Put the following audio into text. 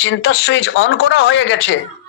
চিন্তার switch on করা হয়ে গেছে।